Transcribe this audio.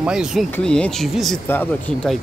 Mais um cliente visitado aqui em Caicó.